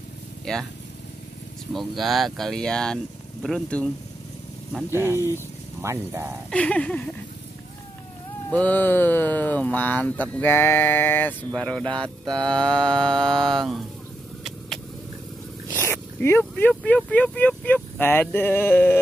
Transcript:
Ya. Semoga kalian beruntung. Mantap. Mantap. Mantap guys, baru datang. Yup, yup, yup, yup, yup, yup. Aduh.